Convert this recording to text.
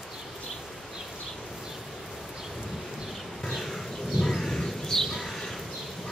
(no speech)